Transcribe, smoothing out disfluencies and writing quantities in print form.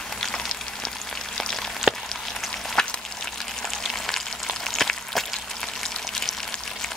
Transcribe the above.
(no speech)